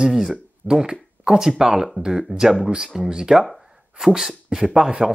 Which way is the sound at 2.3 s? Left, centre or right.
Right.